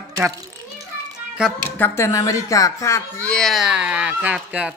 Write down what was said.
Cut. Cut Captain America, cut. Yeah, cut, cut.